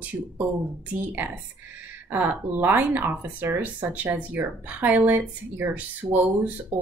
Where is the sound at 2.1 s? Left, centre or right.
Right.